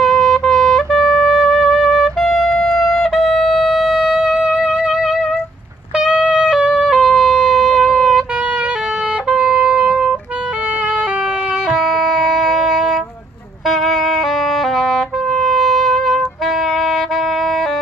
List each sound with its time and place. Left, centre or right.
0.0 s music: centre
2.5 s wind instrument: centre
2.8 s music: centre
9.3 s music: centre
11.7 s music: centre